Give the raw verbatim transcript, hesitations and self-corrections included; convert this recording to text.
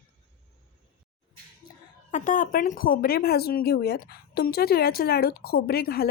आता आपण खोबरे भाजून घेऊयात. तुमच्या तिळाच्या लाडूत खोबरे घालत.